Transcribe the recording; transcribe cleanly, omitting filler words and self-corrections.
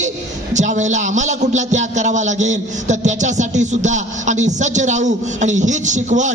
ज्या वेळेला आम्हाला कुठला त्याग करावा लागेल तर त्याच्यासाठी सुद्धा आम्ही सज्ज राहू आणि हीच शिकवण.